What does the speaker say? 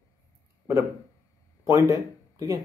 मतलब पॉइंट है, ठीक है।